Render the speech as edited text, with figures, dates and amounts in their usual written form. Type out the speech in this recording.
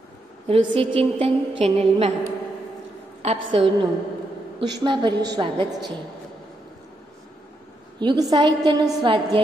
ઋષિ ચિંતન ચેનલમાં આપ સૌનું ઉષ્માભર્યું સ્વાગત છે. યુગ સાહિત્યનો સ્વાધ્યાય.